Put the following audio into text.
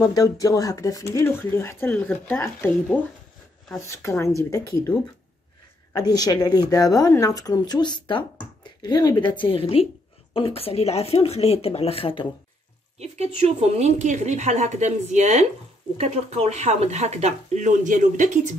بداو ديروه هكذا في الليل وخليوه حتى للغدا عاد طيبوه. هاد السكر عندي بدا كيذوب، غادي نشعل عليه دابا، النار تكون متوسطه، غير يبدا تيغلي ونقص عليه العافية ونخليه يطيب على خاطرو. كيف كتشوفوا منين كيغلي بحال هكذا مزيان وكتلقاو الحامض هكذا اللون ديالو بدا.